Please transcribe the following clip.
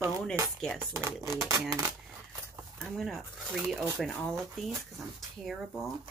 bonus gifts lately, and I'm gonna pre-open all of these because I'm terrible.